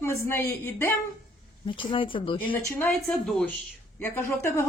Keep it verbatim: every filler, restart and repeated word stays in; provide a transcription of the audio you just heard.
Ми з нею йдемо, Починається дощ. І починається дощ. Я кажу: "А в тебе